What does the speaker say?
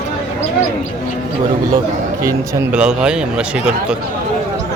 গরুগুলো কিনছেন বেলাল ভাই, আমরা সেই গরু তো।